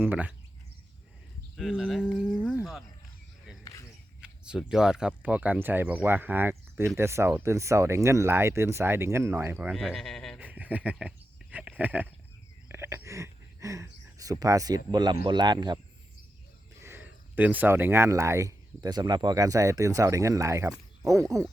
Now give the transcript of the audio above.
พุ่นนะ ตื่นแล้วนะ นอน สุดยอดครับพ่อการชัยบอกว่าหาตื่นแต่เช้าตื่นเช้าได้เงินหลาย ตื่นสายได้เงินหน่อยพ่อการชัย สุภาษิตโบราณโบราณครับ ตื่นเช้าได้งานหลาย แต่สำหรับพ่อการชัยตื่นเช้าได้เงินหลายครับโอ้โอ้